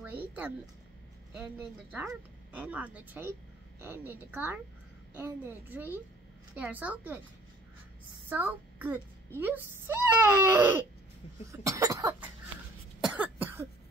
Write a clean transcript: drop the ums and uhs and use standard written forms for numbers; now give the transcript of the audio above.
We eat them and in the dark and on the train and in the car and in the tree. They are so good. So good. You see!